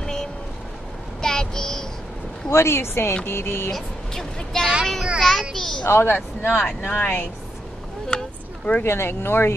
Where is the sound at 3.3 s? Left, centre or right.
Left.